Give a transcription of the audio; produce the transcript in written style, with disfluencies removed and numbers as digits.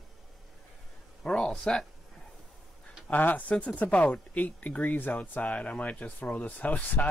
We're all set. Since it's about 8 degrees outside, I might just throw this outside.